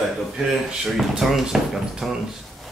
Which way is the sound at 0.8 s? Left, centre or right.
Centre.